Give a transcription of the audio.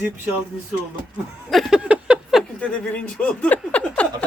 76.si oldum. Fakültede birinci oldum.